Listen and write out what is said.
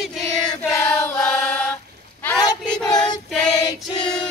Dear Bella. Happy birthday to